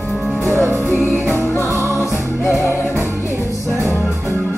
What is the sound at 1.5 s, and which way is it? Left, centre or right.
Music, left.